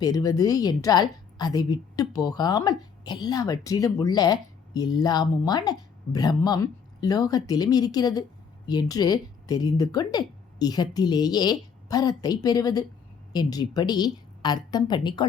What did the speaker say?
பெறுவது என்றால் அதை விட்டு போகாமல் எல்லாவற்றிலும் உள்ள எல்லாமுமான பிரம்மம் லோகத்திலும் இருக்கிறது என்று தெரிந்து கொண்டு இகத்திலேயே பரத்தை பெறுவது என்றிப்படி அர்த்தம் பண்ணிக்கொள்ள.